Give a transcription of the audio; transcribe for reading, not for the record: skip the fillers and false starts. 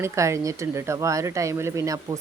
കഴിഞ്ഞിട്ടുണ്ട് കേട്ടോ. അപ്പോൾ ആ ഒരു ടൈമിൽ പിന്നെ അപ്പൂസ്.